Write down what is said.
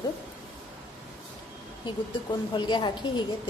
ಹೀಗೆ ಉದ್ದಕ್ಕೊಂದು ಹೊಲಿಗೆ ಹಾಕಿ ಹೀಗೆ.